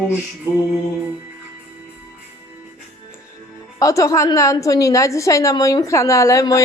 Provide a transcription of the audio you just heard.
Oto Hanna Antonina, dzisiaj na moim kanale moja.